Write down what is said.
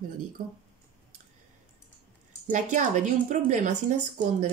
Ve lo dico. La chiave di un problema si nasconde.